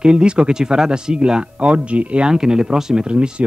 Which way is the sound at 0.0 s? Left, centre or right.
Centre.